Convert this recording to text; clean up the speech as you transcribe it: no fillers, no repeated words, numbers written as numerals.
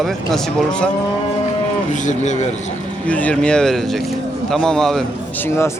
Abi nasip olursa. 120'ye vereceğim. 120'ye verilecek. Tamam abim. İşin rast.